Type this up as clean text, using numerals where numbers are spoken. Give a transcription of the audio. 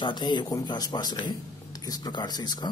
चाहते हैं 1 ओम के आसपास रहे, तो इस प्रकार से इसका।